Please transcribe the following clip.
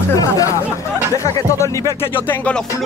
Deja que todo el nivel que yo tengo lo fluya.